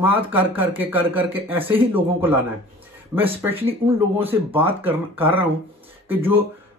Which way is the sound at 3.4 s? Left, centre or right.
Centre.